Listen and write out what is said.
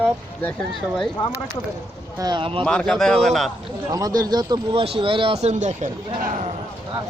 দেখেন সবাই। হ্যাঁ, আমাদের যত প্রবাসী বাইরে আছেন দেখেন।